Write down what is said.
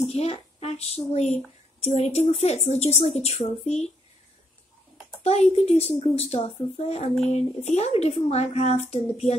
You can't actually do anything with it. It's just like a trophy. But you can do some cool stuff with it. I mean, if you have a different Minecraft than the